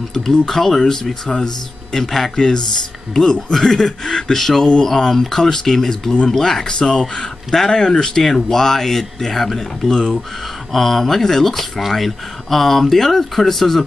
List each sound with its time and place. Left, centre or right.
0.1 s speech: centre
8.2 s speech: centre
10.7 s speech: centre